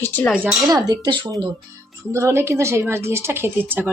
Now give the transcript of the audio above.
মিষ্টি লাগছে আগে না, দেখতে সুন্দর সুন্দর হলে কিন্তু সেই মাছ জিনিসটা খেতে ইচ্ছা করে।